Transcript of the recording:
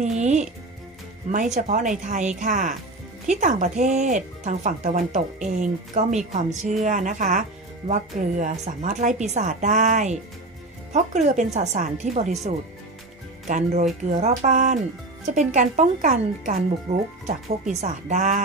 นี้ ไม่เฉพาะในไทยค่ะ ที่ต่างประเทศทางฝั่งตะวันตกเองก็มีความเชื่อนะคะ ว่าเกลือสามารถไล่ปีศาจได้ เพราะเกลือเป็นสสารที่บริสุทธิ์ การโรยเกลือรอบบ้านจะเป็นการป้องกันการบุกรุกจากพวกปีศาจได้